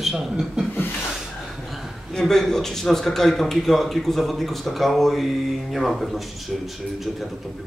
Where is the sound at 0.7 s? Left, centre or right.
Left.